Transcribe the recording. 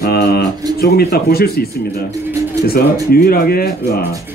조금 이따 보실 수 있습니다. 그래서 유일하게.